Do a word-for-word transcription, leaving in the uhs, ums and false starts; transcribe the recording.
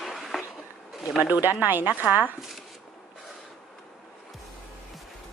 เดี๋ยวมาดูด้านในนะคะ